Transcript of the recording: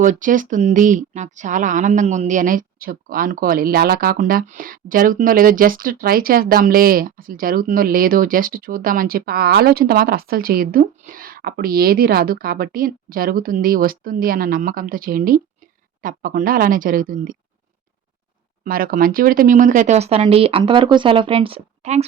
వచ్చేస్తుంది, నాకు చాలా ఆనందంగా ఉంది అనే అనుకోవాలి. అలా కాకుండా జరుగుతుందో లేదో జస్ట్ ట్రై చేద్దాంలే, అసలు జరుగుతుందో లేదో జస్ట్ చూద్దామని చెప్పి ఆ ఆలోచనతో మాత్రం అస్సలు చేయొద్దు. అప్పుడు ఏది రాదు. కాబట్టి జరుగుతుంది, వస్తుంది అన్న నమ్మకంతో చేయండి, తప్పకుండా అలానే జరుగుతుంది. మరొక మంచి వీడియోతో మీ ముందుకైతే వస్తానండి. అంతవరకు సెలవు ఫ్రెండ్స్. Thanks.